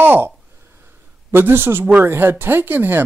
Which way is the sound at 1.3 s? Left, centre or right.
Right.